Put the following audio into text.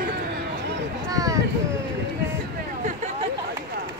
하나, 둘, 셋.